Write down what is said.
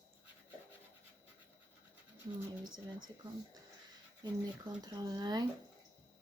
Nie widzę więcej innej kontrolnej.